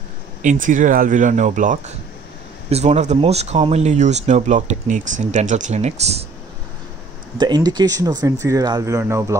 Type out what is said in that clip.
Inferior alveolar nerve block is one of the most commonly used nerve block techniques in dental clinics. The indication of inferior alveolar nerve block